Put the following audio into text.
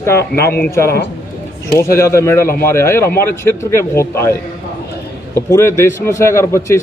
का नाम ऊंचा रहा। 100 से ज़्यादा मेडल हमारे आए और हमारे क्षेत्र के बहुत आए। तो पूरे देश में से अगर बच्चे।